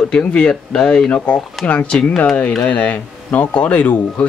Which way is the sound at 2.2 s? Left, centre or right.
Left.